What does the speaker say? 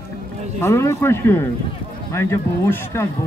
Салони кӯшки. Ман инҷа бобо шиштааст.